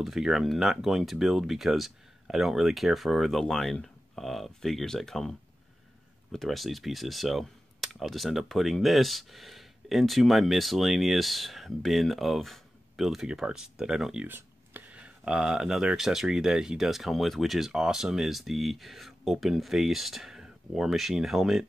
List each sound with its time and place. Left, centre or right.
0.0 s speech: centre
6.3 s speech: centre